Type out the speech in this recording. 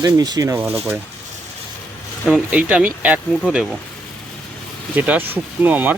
মিশিয়ে নেবো ভালো করে। এবং এইটা আমি এক মুঠো দেব, যেটা শুকনো আমার।